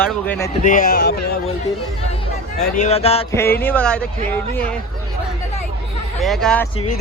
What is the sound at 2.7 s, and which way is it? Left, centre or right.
Speech, left.